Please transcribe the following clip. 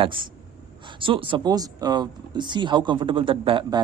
So suppose, see how comfortable that bag.